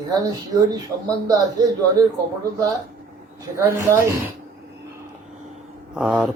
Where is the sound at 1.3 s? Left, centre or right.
Centre.